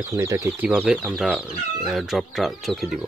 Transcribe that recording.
এখন এটাকে কিভাবে আমরা ড্রপটা চোখে দিব।